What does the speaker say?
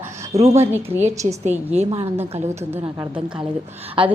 రూమర్ని create చేస్తే ఏం ఆనందం కలుగుతుందో నాకు అర్థం కాలేదు. అది.